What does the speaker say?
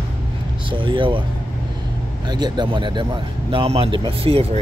So yeah, what? I get them one of them. Normandy, my favorite.